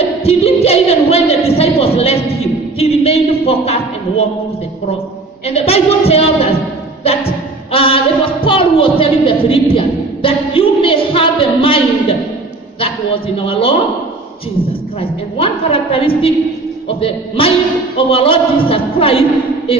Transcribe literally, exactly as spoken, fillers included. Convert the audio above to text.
He didn't care even when the disciples left him. He remained focused and walked to the cross. And the Bible tells us that uh, it was Paul who was telling the Philippians that you may have the mind that was in our Lord Jesus Christ. And one characteristic of the mind of our Lord Jesus Christ is